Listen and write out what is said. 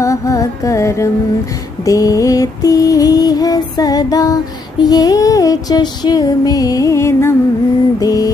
करम देती है सदा ये चश्मे नम।